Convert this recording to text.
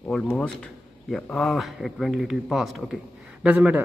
Almost. Yeah, it went a little past. Okay, doesn't matter.